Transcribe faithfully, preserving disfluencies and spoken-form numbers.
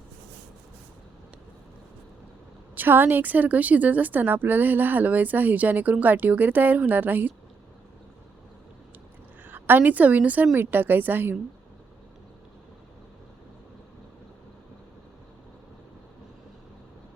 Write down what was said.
छान एकसारखं शिजत असताना आपल्याला ह्याला हलवायचं आहे, जेणेकरून गाठी वगैरे तयार होणार नाहीत. आणि चवीनुसार मीठ टाकायचं आहे.